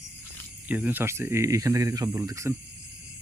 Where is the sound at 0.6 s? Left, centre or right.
Centre.